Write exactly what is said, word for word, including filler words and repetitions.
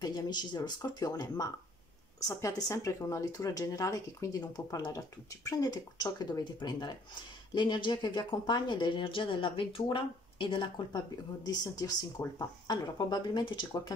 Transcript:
Per gli amici dello Scorpione, ma sappiate sempre che è una lettura generale che quindi non può parlare a tutti. Prendete ciò che dovete prendere. L'energia che vi accompagna è l'energia dell'avventura e della colpa, di sentirsi in colpa. Allora, probabilmente c'è qualche